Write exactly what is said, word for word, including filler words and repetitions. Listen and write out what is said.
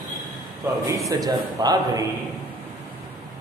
તો આ વીસ હજાર પાઘડી.